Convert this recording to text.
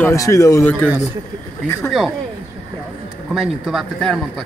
És videózok közben. Nincs? Jó. Akkor menjünk tovább, tehát elmondta.